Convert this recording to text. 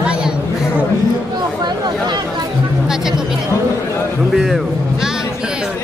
Pacheco, mire. Un video. Ah, un video.